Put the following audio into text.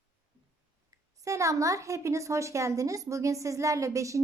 Selamlar, hepiniz hoş geldiniz. Bugün sizlerle 5.